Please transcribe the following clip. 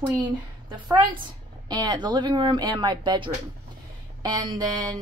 Between the front and the living room and my bedroom. And then